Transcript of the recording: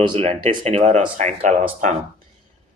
రోజులు అంటే శనివారం సాయంకాలం వస్తాను.